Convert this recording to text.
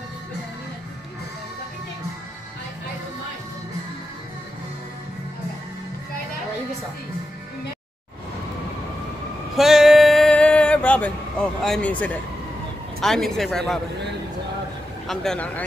All right, you can stop. Red Robin. Oh, I didn't mean to say that. I mean to say Red Robin. I'm done. I